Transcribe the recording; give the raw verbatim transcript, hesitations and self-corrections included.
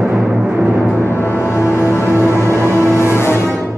(no speech)